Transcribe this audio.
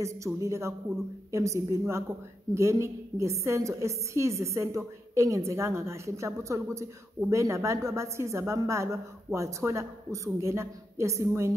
Ezijulile kakhulu emzimbeni wakho ngeni ngesenzo esithize sento engenzekanga kahle. Mhlawumbe uthole ukuthi ube nabantu abathize abambalwa, wathola usungena esimweni.